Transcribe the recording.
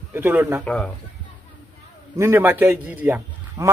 I tolon na. Ninde ma kɛ gidi yan.